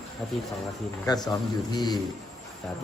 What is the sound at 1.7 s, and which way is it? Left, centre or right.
Speech, centre.